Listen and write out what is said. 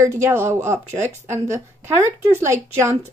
Yellow objects, and the characters like jumped.